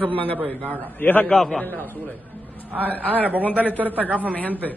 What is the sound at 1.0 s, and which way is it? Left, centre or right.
Speech, left.